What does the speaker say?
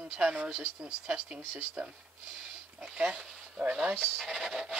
Internal resistance testing system. Okay, very nice.